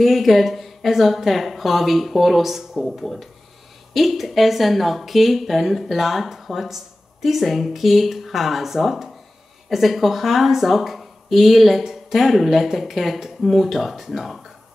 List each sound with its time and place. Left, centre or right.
0.0 s speech: centre